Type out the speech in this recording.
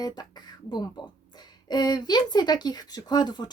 Tak, Bumbo. Więcej takich przykładów.